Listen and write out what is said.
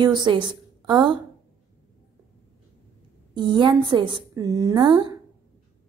U says A, N says N.